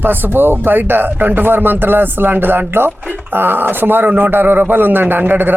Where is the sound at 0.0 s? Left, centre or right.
Right.